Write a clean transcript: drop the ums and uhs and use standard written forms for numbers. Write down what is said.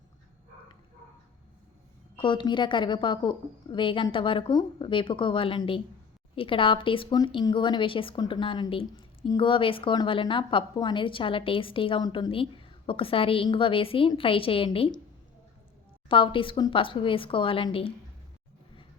కొత్తిమీర, కరివేపాకు వేగంత వరకు వేపుకోవాలండి. ఇక్కడ half tea spoon ఇంగువను వేసేసుకుంటున్నానండి. ఇంగువ వేసుకోవడం వలన పప్పు అనేది చాలా టేస్టీగా ఉంటుంది. ఒకసారి ఇంగువ వేసి ట్రై చేయండి. పావు టీ స్పూన్ పసుపు వేసుకోవాలండి.